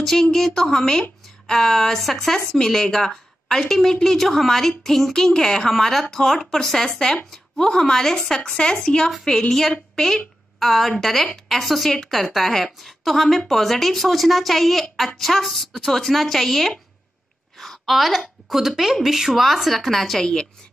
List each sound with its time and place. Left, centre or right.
0.0 s a woman's voice: centre